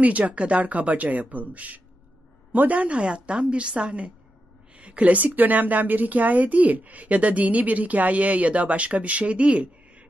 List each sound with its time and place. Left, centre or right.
0.0 s a woman's voice: right